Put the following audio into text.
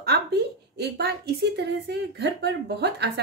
आप भी एक बार इसी तरह से घर पर बहुत आसानी।